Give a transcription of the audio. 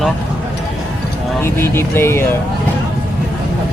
No? DVD player.